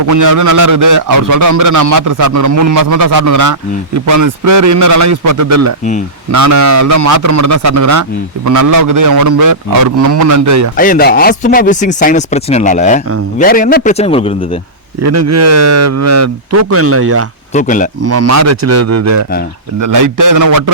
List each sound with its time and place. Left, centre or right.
0.1 s a man's voice: right
10.8 s a man's voice: left
15.0 s speech: right
17.5 s speech: centre
18.0 s a man's voice: right